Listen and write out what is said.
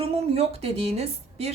Durumum yok dediğiniz bir